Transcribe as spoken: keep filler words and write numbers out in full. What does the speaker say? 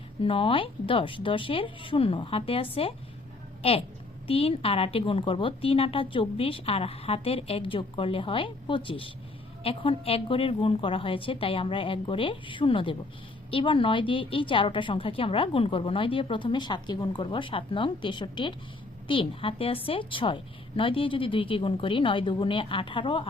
নয় দশ, দশের শূন্য, হাতে আছে এক। তিন আর আটে গুণ করব, তিন আটা চব্বিশ, আর হাতের এক যোগ করলে হয় পঁচিশ। এখন এক গড়ের গুণ করা হয়েছে, তাই আমরা এক গড়ে শূন্য দেব। এবার নয় দিয়ে এই চারোটা সংখ্যাকে আমরা গুণ করব। নয় দিয়ে প্রথমে সাতকে গুণ করব, সাত নং তেষট্টির তিন, হাতে আছে ছয়। নয় দিয়ে যদি দুইকে গুণ করি, নয় দুগুণে আঠারো।